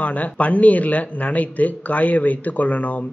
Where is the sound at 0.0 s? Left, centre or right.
Left.